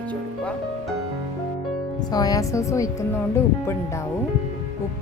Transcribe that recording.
ഒഴിച്ചു കൊടുക്കുക. Soya sauce ഒഴിക്കുന്നതുകൊണ്ട് ഉപ്പുണ്ടാവും.